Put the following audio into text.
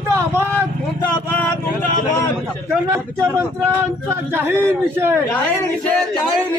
मुर्दाबाद, मुर्दाबाद, मुर्दाबाद. मुख्यमंत्र्यांचा जाहीर निषेध. जाहीर निषेध, जाहीर.